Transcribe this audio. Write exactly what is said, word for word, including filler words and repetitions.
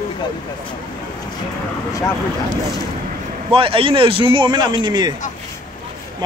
Boy, ayi na ezoom o, me na menim yɛ.